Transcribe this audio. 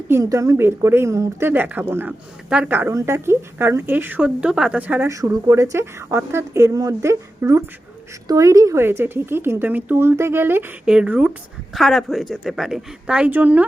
কিন্তু আমি বের করে এই মুহূর্তে দেখাবো না। তার কারণটা কি? কারণ এর সদ্য পাতা ছাড়া শুরু করেছে, অর্থাৎ এর মধ্যে রুটস তৈরি হয়েছে ঠিকই, কিন্তু আমি তুলতে গেলে এর রুটস খারাপ হয়ে যেতে পারে। তাই জন্য।